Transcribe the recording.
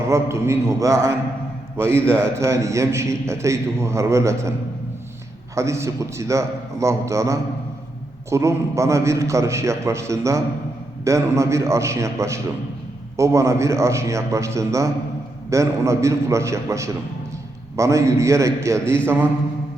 Tekarrabtu minhu ba'an ve izâ etâni yemşi eteytuhu harveleten. Hadis-i kutsi'de Allahu Teala, kulum bana bir karış yaklaştığında ben ona bir arşın yaklaşırım. O bana bir arşın yaklaştığında ben ona bir kulaç yaklaşırım. Bana yürüyerek geldiği zaman